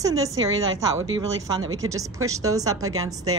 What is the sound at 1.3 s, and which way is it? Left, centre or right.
Speech, right.